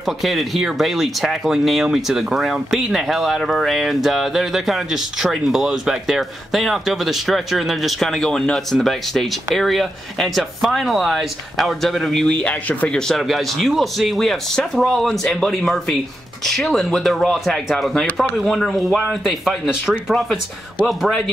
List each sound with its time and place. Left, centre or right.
0.0 s speech: centre
13.1 s speech: centre